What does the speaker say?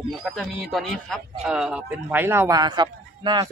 แล้วก็จะมีตัวนี้ครับเป็น White Lava ครับหน้า